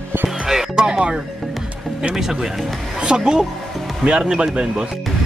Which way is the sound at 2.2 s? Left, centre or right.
Centre.